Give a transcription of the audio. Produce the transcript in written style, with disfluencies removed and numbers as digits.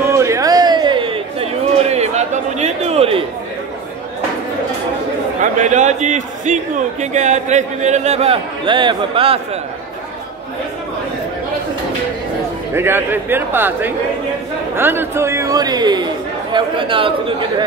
Yuri, eita Yuri, matou bonito, Yuri. A melhor de 5, quem ganhar 3 primeiros leva, passa. Quem ganhar 3 primeiros passa, hein? Anderson Yuri, é o canal Sinuca do.